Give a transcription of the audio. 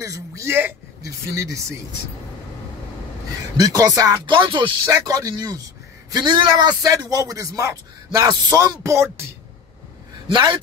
Is where did Finidi say it? Because I had gone to check all the news. Finidi never said the word with his mouth. Now somebody, now.